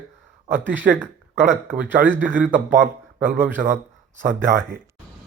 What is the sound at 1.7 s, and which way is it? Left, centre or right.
Speech, centre.